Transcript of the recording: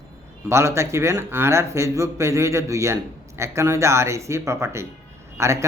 ভালা থাকিবেন। আঁরার Facebook page অইলদে দুইয়ান, এক্কান অইলদে RAC property, আর এক্কান।